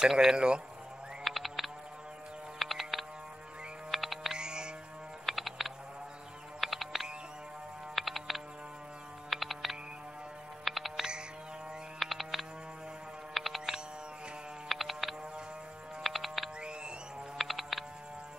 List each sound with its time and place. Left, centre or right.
0.0 s a man's voice: centre
1.2 s music: centre
2.6 s a sound: centre
3.9 s music: centre
4.3 s a sound: right
5.2 s music: centre
11.0 s music: right
12.0 s music: centre
16.0 s a sound: centre
17.4 s music: centre